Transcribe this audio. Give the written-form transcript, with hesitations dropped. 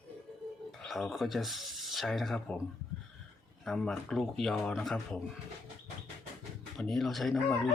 เราก็จะใช้นะครับผม น้ำหมักลูกยอนะครับผม วันนี้เราใช้น้ำหมักลูก